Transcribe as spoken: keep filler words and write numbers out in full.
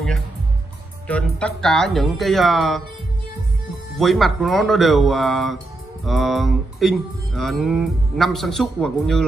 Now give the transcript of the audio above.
Nha. Trên tất cả những cái uh, vỉ mạch của nó nó đều uh, uh, in uh, năm sản xuất và cũng như.